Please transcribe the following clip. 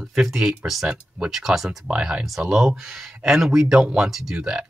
58%, which caused them to buy high and sell low. And we don't want to do that.